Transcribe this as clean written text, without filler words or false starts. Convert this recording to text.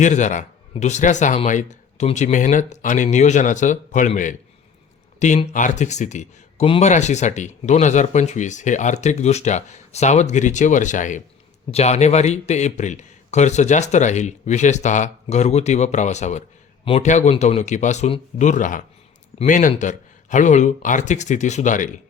धीर धरा, दुसऱ्या सहामाहीत तुमची मेहनत आणि नियोजनाचं फळ मिळेल. 3. आर्थिक स्थिती. कुंभ राशीसाठी 2025 हे आर्थिकदृष्ट्या सावधगिरीचे वर्ष आहे. जानेवारी ते एप्रिल खर्च जास्त राहील, विशेषतः घरगुती व प्रवासावर. मोठ्या गुंतवणुकीपासून दूर राहा. मे नंतर हळूहळू आर्थिक स्थिती सुधारेल.